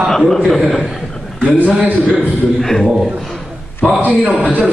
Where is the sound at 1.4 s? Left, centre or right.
Right.